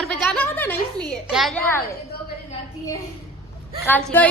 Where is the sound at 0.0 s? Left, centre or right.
Centre.